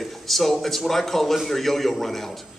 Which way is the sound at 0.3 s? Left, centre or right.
Centre.